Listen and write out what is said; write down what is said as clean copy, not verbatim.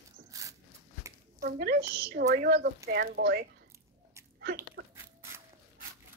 I'm gonna destroy you as a fanboy.